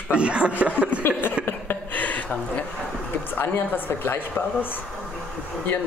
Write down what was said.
Spaß. Gibt es annähernd was Vergleichbares hier in